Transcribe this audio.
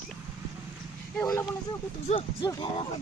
એ ઓલો પણ જો કૂતરો, જો જો.